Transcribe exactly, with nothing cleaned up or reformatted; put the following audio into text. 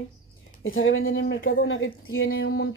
Esta que venden en el Mercadona que tiene un montón.